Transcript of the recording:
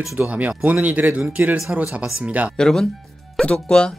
주도하며 보는 이들의 눈길을 사로잡았습니다. 여러분, 구독과